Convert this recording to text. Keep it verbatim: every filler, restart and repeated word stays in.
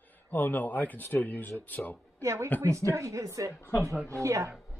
Oh no, I can still use it, so. Yeah, we, we still use it. I'm not going Yeah. there.